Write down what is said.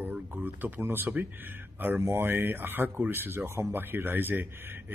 গুৰুত্বপূৰ্ণ ছবি আৰু মই আশা কৰিছোঁ যে অসমবাসী ৰাইজে।